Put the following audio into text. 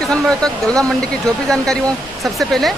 किसान भाइयों तक दलौदा मंडी की जो भी जानकारी हो सबसे पहले।